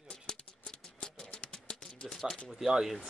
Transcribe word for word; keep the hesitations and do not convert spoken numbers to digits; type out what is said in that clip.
I'm just fucking with the audience.